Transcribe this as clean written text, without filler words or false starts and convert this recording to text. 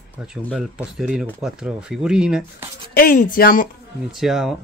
Qua c'è un bel posterino con quattro figurine. E iniziamo. Iniziamo.